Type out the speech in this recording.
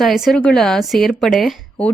ಹೆಸರುಗಳ ಸೇರ್ಪಡೆ.